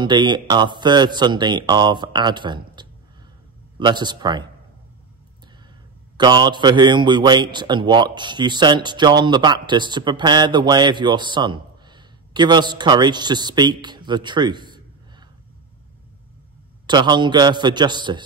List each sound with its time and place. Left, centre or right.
0.0 s a man's voice: centre
6.1 s a man's voice: centre
16.8 s a man's voice: centre